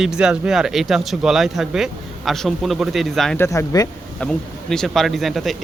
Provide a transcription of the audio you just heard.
স্লিভসে আসবে, আর এটা হচ্ছে গলায় থাকবে, আর সম্পূর্ণ বডিতে এই ডিজাইনটা থাকবে এবং নিচের পাড়ের ডিজাইনটাতে।